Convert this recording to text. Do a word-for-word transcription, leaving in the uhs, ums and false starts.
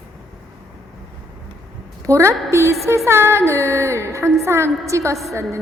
보랏빛 세상을 항상 찍었었는데.